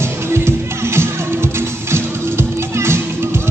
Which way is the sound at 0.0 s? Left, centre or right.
Right.